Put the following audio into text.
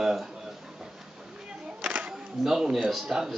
not only established.